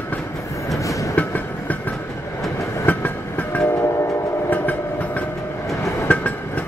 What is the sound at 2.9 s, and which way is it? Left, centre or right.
Train, left.